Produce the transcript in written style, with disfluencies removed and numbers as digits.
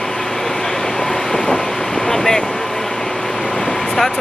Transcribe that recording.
My back hurt. Start.